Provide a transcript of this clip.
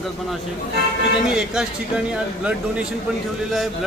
कल्पना असेल की त्यांनी एकाच ठिकाणी आज ब्लड डोनेशन पण ठेवलेलं आहे. ब्लड.